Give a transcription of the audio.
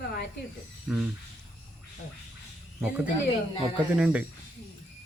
മാറ്റിയിട്ട്. ഒക്കത്തിനുണ്ട്.